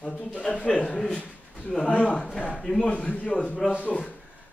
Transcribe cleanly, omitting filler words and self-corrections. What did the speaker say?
А тут опять, видишь, сюда, на, и можно делать бросок.